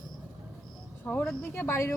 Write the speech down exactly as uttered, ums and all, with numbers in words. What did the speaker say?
শহরের দিকে বাড়ির।